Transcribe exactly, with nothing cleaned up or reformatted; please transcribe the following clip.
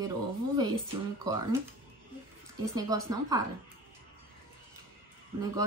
Ovo, veio esse unicórnio. Esse negócio não para. O negócio